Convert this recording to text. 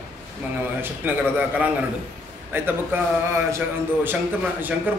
మన ಶಕ್ತಿನಗರದ ಕಲಾಂಗಣಡು. ಆಯ್ತಾ ಬೊಕ್ಕ ಒಂದು ಶಂಕರ್.